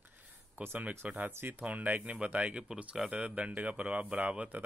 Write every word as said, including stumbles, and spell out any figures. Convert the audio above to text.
Question number एक सौ अठासी, थॉर्नडाइक ने बताया कि पुरस्कार तथा दंड का प्रभाव बराबर तथा।